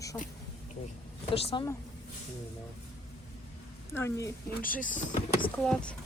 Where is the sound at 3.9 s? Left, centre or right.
Centre.